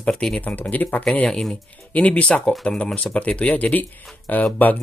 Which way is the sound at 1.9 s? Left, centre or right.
Left.